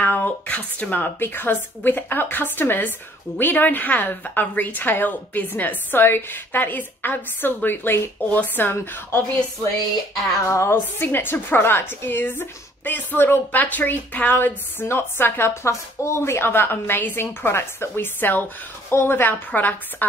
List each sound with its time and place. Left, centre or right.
0.0 s a woman's voice: left
10.3 s speech: left
10.7 s a woman's voice: left